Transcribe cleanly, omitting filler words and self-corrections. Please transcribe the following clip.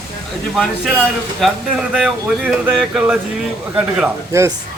ഇനി മനുഷ്യനായാലും രണ്ട് ഹൃദയം ഒരു ഹൃദയമൊക്കെ ഉള്ള ജീവി കണ്ടുകിടാം. യെസ്.